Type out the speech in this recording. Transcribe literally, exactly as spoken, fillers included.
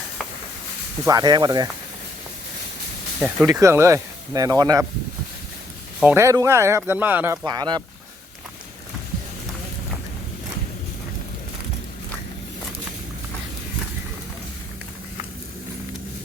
มีฝาแท้งมาตรงเนี้ย เนี่ยดูที่เครื่องเลย แน่นอนนะครับ ของแท้ดูง่ายนะครับยันมานะครับ ฝานะครับ